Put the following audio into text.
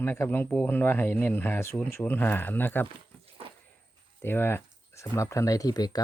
นะครับหลวงปู่เพิ่นว่าให้เน้น5005นะครับ แต่ว่าสำหรับท่านใดที่ไปกลับ